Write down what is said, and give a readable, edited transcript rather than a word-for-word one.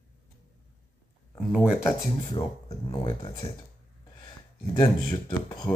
النويطات ينفعو هاد النويطات هادو. إذا je te.